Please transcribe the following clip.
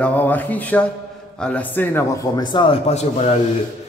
Lavavajilla, alacena bajo mesada, espacio para el